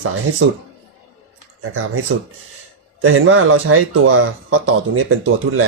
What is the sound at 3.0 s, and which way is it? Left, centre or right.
Speech, right.